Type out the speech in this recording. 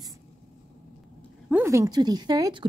Moving to the third.